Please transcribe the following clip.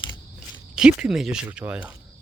깊이 맺을수록 좋아요.